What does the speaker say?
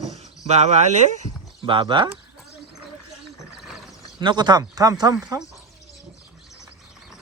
बाबा आले. बाबा नको, थांब थांब थांब थांब.